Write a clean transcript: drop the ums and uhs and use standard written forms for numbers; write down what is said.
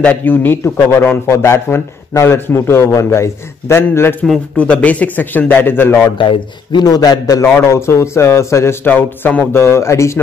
That you need to cover on for that one. Now let's move to one, guys. Then let's move to the basic section, that is the Lord, guys. We know that the Lord also suggests out some of the additional